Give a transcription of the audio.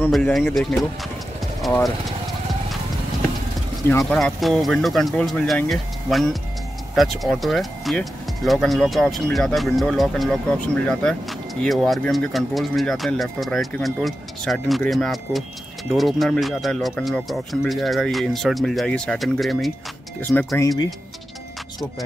में मिल जाएंगे देखने को। और यहाँ पर आपको विंडो कंट्रोल्स मिल जाएंगे, one touch auto है ये, लॉक अनलॉक का ऑप्शन मिल जाता है, window lock unlock का ऑप्शन मिल जाता है, ये ORVM के कंट्रोल्स मिल जाते हैं, लेफ्ट और राइट के control. Satin grey में आपको डोर ओपनर मिल जाता है, लॉक अनलॉक का ऑप्शन मिल जाएगा, ये इंसर्ट मिल जाएगी सैटिन ग्रे में ही, इसमें कहीं भी इसको।